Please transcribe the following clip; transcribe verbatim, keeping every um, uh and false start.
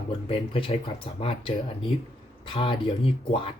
บน bench เพื่อใช้ความสามารถเจออันนี้ท่าเดียวนี่กวาด